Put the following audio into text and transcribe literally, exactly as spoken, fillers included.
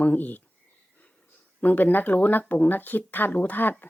มึงอีก มึงเป็นนักรู้นักปรุงนักคิดธาตุรู้ธาตุ